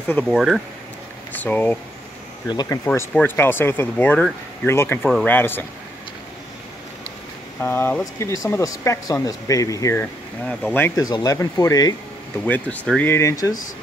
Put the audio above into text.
Of the border. So if you're looking for a Sportspal south of the border, you're looking for a Radisson. Let's give you some of the specs on this baby here. The length is 11 foot 8. The width is 38 inches.